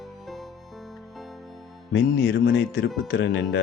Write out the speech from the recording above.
மின் இருமுனை திருப்புத்திறன் என்றால்